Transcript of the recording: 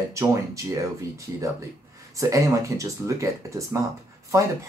Join GovTW. So anyone can just look at this map, find a